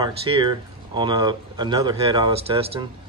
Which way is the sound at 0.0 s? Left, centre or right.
Centre.